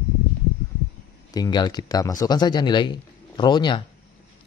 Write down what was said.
Tinggal kita masukkan saja nilai rho-nya.